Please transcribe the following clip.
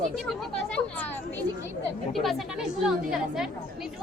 50%, పీజీకి 50% అని ఇందులో ఉంది కదా సార్. మీరు.